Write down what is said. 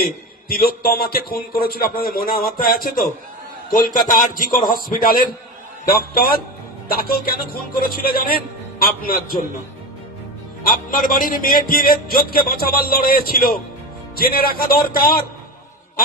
তিলোত্তমাকে খুন করেছিল, আপনাদের মনে মাথায় আছে তো? কলকাতা আরজিকর হসপিটালের ডক্টর, তাকেও কেন খুন করেছিল জানেন? আপনার জন্য। আপনার বাড়ির মেয়েটির ইজ্জতকে বাঁচাবার লড়াইয়ে ছিল। জেনে রাখা দরকার।